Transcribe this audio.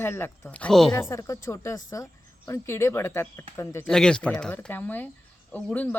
लागतं. हो. अंजिरासारखं छोटं असतं, पण किडे पडतात पटकन त्याच्यात लगेच पिकल्यावर. त्यामुळे उघडून.